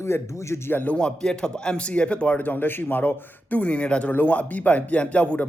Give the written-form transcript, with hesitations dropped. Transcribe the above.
သူ့ရဲ့ဒူးအရွတ်ကြီးကလုံးဝပြဲထွက်သွား MCL ဖြစ်သွားတဲ့ကြောင့်လက်ရှိမှာတော့သူ့အနေနဲ့ဒါကျွန်တော်လုံးဝအပြီးပိုင်ပြန်ပြောက်ဖို့။